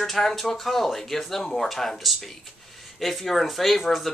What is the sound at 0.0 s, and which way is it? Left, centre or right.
Speech, centre.